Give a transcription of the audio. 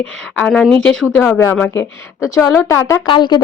আর না নিচে শুতে হবে আমাকে। তো চলো টাটা, কালকে।